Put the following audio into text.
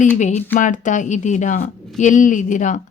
Weight ಮಾಡ್ತಾ ಇದ್ದೀರಾ? ಎಲ್ಲಿದ್ದೀರಾ?